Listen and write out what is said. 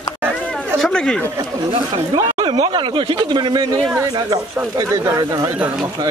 সব নাকি? মগা না, তুমি শিক্ষিত মেয়ে, মেয়ে, মেয়ে না, যাও। এই যে, ধরো, ধরো, এই ধরো।